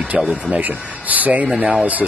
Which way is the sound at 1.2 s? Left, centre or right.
Right.